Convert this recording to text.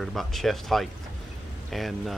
At about chest height. And